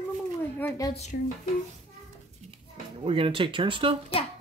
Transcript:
Alright, Dad's turn. We're gonna take turns still? Yeah.